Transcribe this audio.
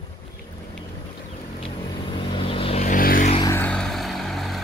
(no speech)